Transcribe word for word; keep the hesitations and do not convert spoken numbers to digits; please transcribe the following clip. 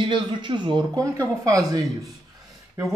Ilhas do Tesouro. Como que eu vou fazer isso? Eu vou